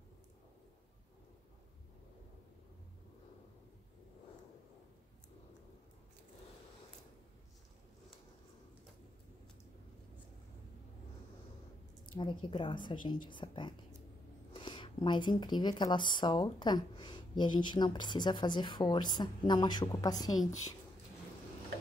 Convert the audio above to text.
Olha que grossa, gente, essa pele. O mais incrível é que ela solta e a gente não precisa fazer força, não machuca o paciente.